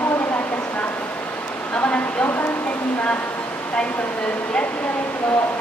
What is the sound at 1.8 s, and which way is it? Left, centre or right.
Speech, left.